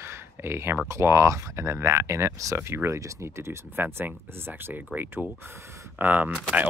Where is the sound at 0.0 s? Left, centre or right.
Right.